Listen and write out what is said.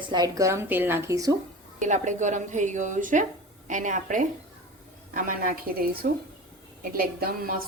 Slight ગરમ તેલ નાખીશું. તેલ આપણે ગરમ થઈ ગયું છે, એને આપણે આમાં નાખી દઈશું, એટલે એકદમ મસ્ત.